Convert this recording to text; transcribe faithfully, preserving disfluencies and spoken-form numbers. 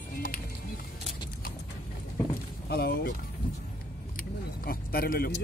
Hello. Ah, tarik dulu.